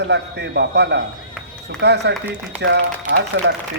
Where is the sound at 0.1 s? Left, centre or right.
Right.